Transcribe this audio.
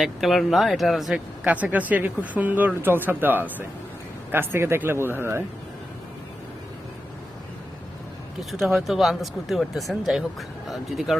এক কালার না, এটা আছে কাছাকাছি আর কি, খুব সুন্দর জলছাপ দেওয়া আছে, কাছ থেকে দেখলে বোঝা যায়। কিছুটা হয়তো বা আন্দাজ করতে পারতেছেন। যাই হোক, যদি কারো।